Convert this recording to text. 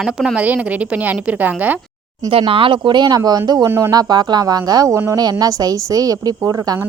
அனுப்புன மாதிரி எனக்கு ரெடி பண்ணி அனுப்பியிருக்காங்க. இந்த 4 கூடையும் நம்ம வந்து ஒன்று ஒன்றா பார்க்கலாம் வாங்க. ஒன்று ஒன்று என்ன சைஸு எப்படி போட்டிருக்காங்கன்னு.